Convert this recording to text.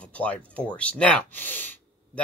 Applied force. Now,